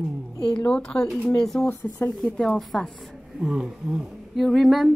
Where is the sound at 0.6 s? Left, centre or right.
Centre.